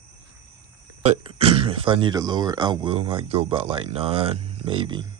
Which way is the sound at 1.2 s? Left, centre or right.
Centre.